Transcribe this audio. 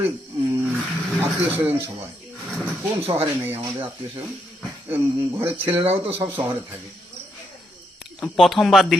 আত্মীয় স্বজন সবাই, কোন শহরে নেই আমাদের আত্মীয় স্বজন? ঘরের ছেলেরাও তো সব শহরে থাকে। প্রথমবার।